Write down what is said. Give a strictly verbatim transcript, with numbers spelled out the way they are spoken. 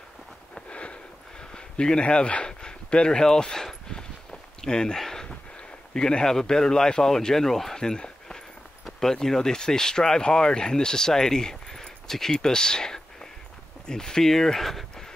You're gonna have better health, and you're gonna have a better life all in general. And but you know, they, they strive hard in this society to keep us in fear.